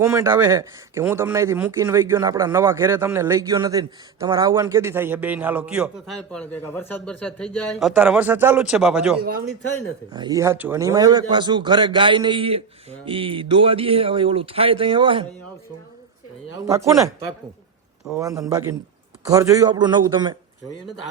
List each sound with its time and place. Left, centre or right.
0.0 s speech: centre
10.1 s speech: centre
16.6 s speech: centre